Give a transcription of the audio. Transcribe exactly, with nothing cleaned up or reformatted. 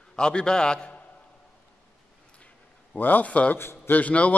I'll be back. Well, folks, there's no one.